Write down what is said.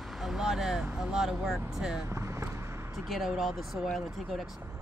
A lot of work to get out all the soil and take out extra.